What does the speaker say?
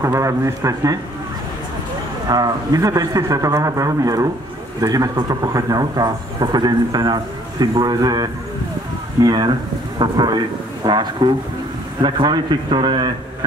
Veľa ľudí stretne. A my sme bežci Svetového behu mieru, bežíme s touto pochodňou, tá pochodeň pre nás symbolizuje mier, pokoj, lásku, teda kvality, ktoré